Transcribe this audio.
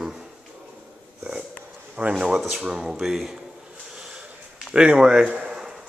That I don't even know what this room will be. But anyway,